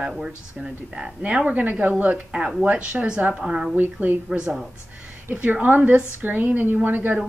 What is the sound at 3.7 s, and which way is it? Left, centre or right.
Speech, right.